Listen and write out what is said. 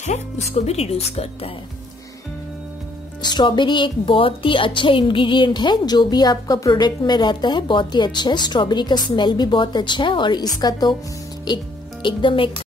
है उसको भी रिड्यूस करता है। स्ट्रॉबेरी एक बहुत ही अच्छा इंग्रेडिएंट है, जो भी आपका प्रोडक्ट में रहता है बहुत ही अच्छा है। स्ट्रॉबेरी का स्मेल भी बहुत अच्छा है और इसका तो एकदम एक।